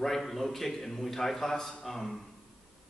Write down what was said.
Right low kick in Muay Thai class.